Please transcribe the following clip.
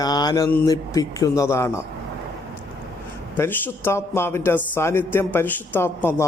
ആനന്ദിപ്പിക്കുന്നതാണ്. പരിശുദ്ധാത്മാവിന്റെ സാന്നിധ്യം, പരിശുദ്ധാത്മ.